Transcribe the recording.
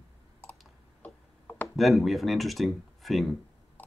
Then we have an interesting thing.